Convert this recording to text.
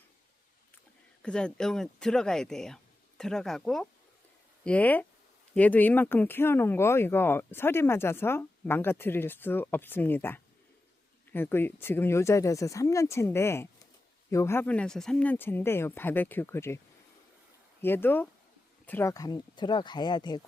그래서 여기 들어가야 돼요. 들어가고 얘도 이만큼 키워놓은 거 이거 서리 맞아서 망가뜨릴 수 없습니다. 그리고 지금 요 자리에서 3년째인데, 요 화분에서 3년째인데 요 바베큐 그릴 얘도 들어가야 되고.